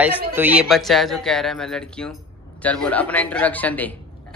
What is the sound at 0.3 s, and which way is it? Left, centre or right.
Speech, centre.